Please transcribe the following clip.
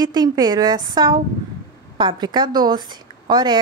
E tempero é sal, páprica doce, orégano.